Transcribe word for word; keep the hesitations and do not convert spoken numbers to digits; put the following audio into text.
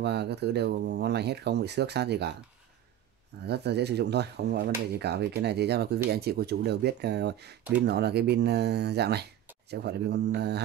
Và các thứ đều ngon lành hết, không bị xước sát gì cả. Rất là dễ sử dụng thôi, không có vấn đề gì cả. Vì cái này thì chắc là quý vị anh chị cô chú đều biết rồi. Pin nó là cái pin dạng này chứ không phải là pin con.